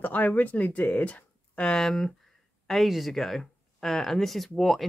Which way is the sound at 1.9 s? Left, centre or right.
Centre.